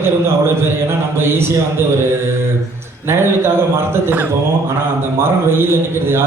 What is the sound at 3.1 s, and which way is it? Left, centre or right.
Speech, right.